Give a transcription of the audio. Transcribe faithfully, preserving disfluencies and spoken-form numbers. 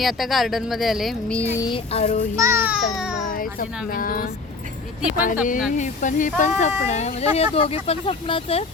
मी आता गार्डन मध्ये आले. मी, आरोही, तन्मय, सपना ती पण. आणि ही पण ही पण सपना आहे. म्हणजे हे दोघे पण सपनाच आहेत.